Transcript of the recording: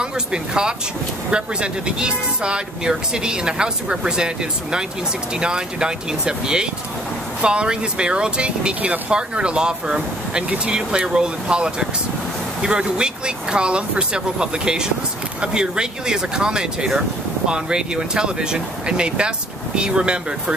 Congressman Koch represented the east side of New York City in the House of Representatives from 1969 to 1978. Following his mayoralty, he became a partner at a law firm and continued to play a role in politics. He wrote a weekly column for several publications, appeared regularly as a commentator on radio and television, and may best be remembered for